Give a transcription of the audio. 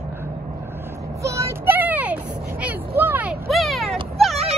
For this is why we're